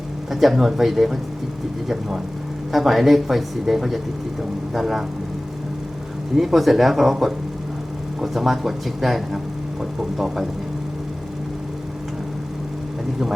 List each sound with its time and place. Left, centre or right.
0.3 s speech: centre
6.3 s speech: centre